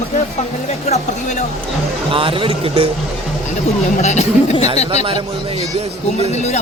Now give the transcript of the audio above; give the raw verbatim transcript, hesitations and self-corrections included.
നമുക്ക് പങ്കലിൽ വെക്കട അപ്പുറത്തേക്ക് പോയാലോ? ആരെ വെടിക്കട്ട്? എന്റെ കുഞ്ഞമ്മടെ. നല്ല മരം മുതൽ ഏത് കുമരനെല്ലൂർ.